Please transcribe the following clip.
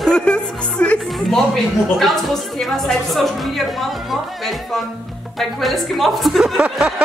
Mobbing. Ganz großes Thema, seit ich Social Media gemacht habe, werde ich von Mike Wallace gemobbt.